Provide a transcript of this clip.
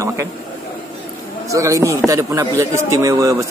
Makan. So kali ni kita ada penampilan istimewa.